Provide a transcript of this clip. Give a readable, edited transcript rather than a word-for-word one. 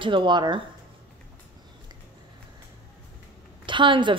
To the water. Tons of